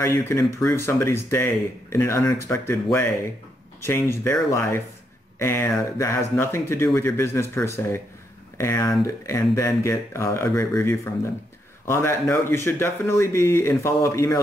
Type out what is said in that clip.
You can improve somebody's day in an unexpected way, change their life, and that has nothing to do with your business per se, and then get a great review from them. On that note, you should definitely be in follow-up emails.